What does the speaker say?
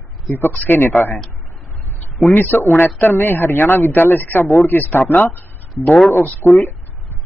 विपक्ष के नेता हैं। 1969 में हरियाणा विद्यालय शिक्षा बोर्ड की स्थापना board of school.